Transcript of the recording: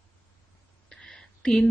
3।